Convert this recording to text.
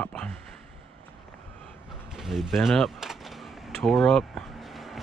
They bent up, tore up.